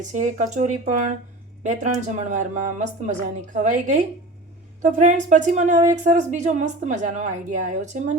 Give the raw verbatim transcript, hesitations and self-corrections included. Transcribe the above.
છે. કચોરી પણ બે ત્રણ જમણવારમાં મસ્ત મજાની ખવાઈ ગઈ. તો ફ્રેન્ડ્સ, પછી મને હવે એક સરસ બીજો મસ્ત મજાનો આઈડિયા આવ્યો છે મને.